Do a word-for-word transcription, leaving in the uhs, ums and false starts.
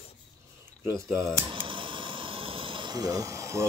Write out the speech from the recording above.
Just, uh, you know,